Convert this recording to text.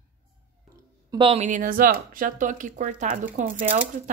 Bom, meninas, ó, já tô aqui cortado com velcro, tá?